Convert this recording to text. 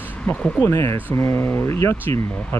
まあ、ここね、その家賃も払